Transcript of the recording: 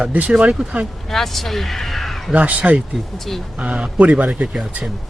দেশের বাড়ি কোথায়? রাজশাহী। রাজশাহীতে। জি। পরিবারে কে কে আছেন?